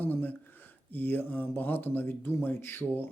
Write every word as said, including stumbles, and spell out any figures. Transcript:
І е, багато навіть думають, що